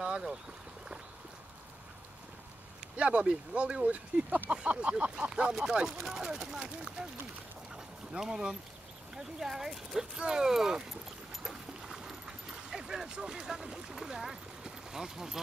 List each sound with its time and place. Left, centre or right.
0.0 s a sound: centre
2.8 s speech: right
7.7 s boat: centre
9.1 s speech: centre
11.4 s dog: centre